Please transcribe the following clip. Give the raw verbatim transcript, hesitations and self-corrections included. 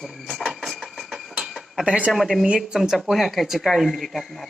करून. आता ह्याच्यामध्ये मी एक चमचा पोह्या खायची काळी मिरी टाकणार.